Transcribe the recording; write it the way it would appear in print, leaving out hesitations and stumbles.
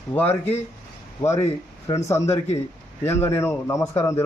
వారికి, వారి ఫ్రెండ్స్ అందరికీ నిజంగా నేను నమస్కారం.